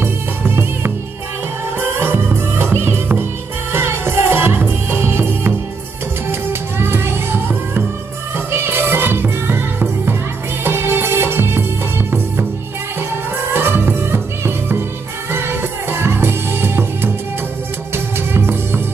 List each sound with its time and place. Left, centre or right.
0.0 s music: right
2.0 s music: right
6.8 s music: right
13.5 s music: right